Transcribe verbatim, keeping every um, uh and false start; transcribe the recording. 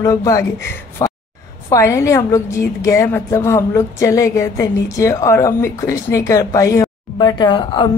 लोग भागे। फाइनली हम लोग जीत गए, मतलब हम लोग चले गए थे नीचे और अम्मी कुछ नहीं कर पाई, बट अम्मी।